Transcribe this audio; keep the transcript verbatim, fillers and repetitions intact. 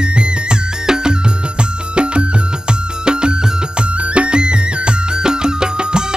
(no speech)